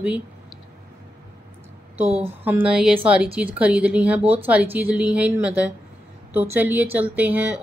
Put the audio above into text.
भी। तो हमने ये सारी चीज़ खरीद ली है, बहुत सारी चीज़ ली है इनमें तो। तो चलिए चलते हैं।